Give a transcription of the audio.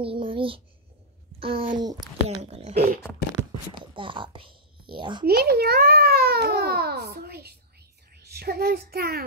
Mommy. Yeah, I'm gonna put that up here. Lydia! Oh, sorry. Put those down.